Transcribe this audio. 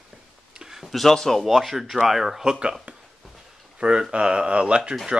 There's also a washer dryer hookup for electric